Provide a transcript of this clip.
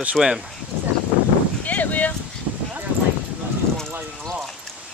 Swim. Get it, Will.